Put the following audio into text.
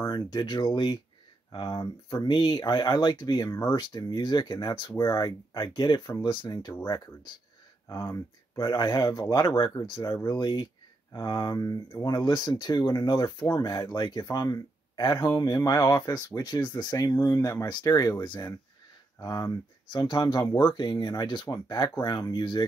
Digitally. For me, I like to be immersed in music, and that's where I get it from listening to records. But I have a lot of records that I really want to listen to in another format. Like if I'm at home in my office, which is the same room that my stereo is in, sometimes I'm working and I just want background music.